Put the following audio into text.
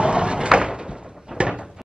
(no speech)